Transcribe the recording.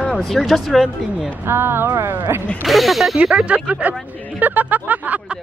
House. You're just renting it. Ah, alright. You're just renting.